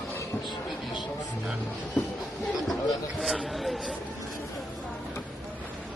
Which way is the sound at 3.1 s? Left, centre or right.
Centre.